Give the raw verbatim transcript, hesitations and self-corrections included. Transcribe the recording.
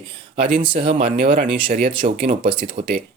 आदींसह मान्यवर आणि शर्यत शौकीन उपस्थित होते.